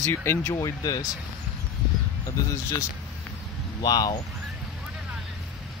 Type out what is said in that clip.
You enjoyed this. This is just wow.